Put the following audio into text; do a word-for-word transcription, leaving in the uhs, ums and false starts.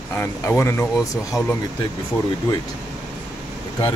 And I want to know also how long it takes before we do it. The car.